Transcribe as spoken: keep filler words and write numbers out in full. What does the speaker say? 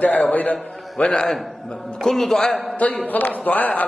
الداعية وبين وبين العالم، كله دعاء. طيب خلاص دعاء.